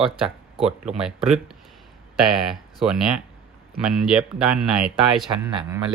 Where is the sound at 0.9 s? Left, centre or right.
Centre.